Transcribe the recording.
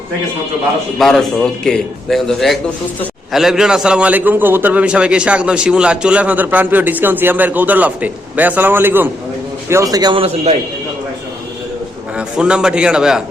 Package মাত্র 1200। 1200, ওকে। দেখেন তো একদম সুস্থ। হ্যালো এভরিওয়ান, আসসালামু আলাইকুম। কবুতর প্রেমী সবাইকে স্বাগতম। শিমুল আজ চলে আপনাদের প্রাণপ্রিয় ডিসকাউন্ট সিয়াম ভাইয়ের কবুতর লফটে। ভাই আসসালামু আলাইকুম, কি অবস্থা, কেমন আছেন ভাই? ফোন নাম্বার ঠিকানা ভাইয়া?